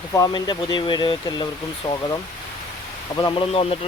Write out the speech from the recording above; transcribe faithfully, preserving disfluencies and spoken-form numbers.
ഫാമിന്റെ പുതിയ വീഡിയോയ്ക്ക് എല്ലാവർക്കും സ്വാഗതം. അപ്പോൾ നമ്മളിന്ന് വന്നിട്ടുള്ളത്.